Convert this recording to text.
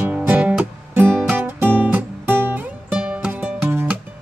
(no speech)